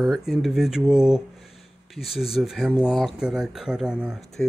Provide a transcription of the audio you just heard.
Individual pieces of hemlock that I cut on a